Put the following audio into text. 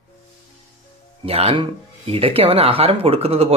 ഞാൻ ഇടയ്ക്ക് അവന് ആഹാരം കൊടുക്കുന്നത്.